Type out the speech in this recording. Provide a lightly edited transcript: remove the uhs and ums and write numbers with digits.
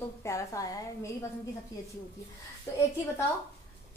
तो प्यारा सा आया है, मेरी पसंद की सब चीज़ अच्छी होती है। तो एक चीज़ बताओ।